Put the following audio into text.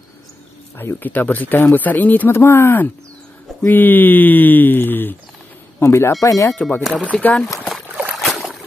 Ayo kita bersihkan yang besar ini teman-teman. Wih, mobil apa ini ya? Coba kita bersihkan.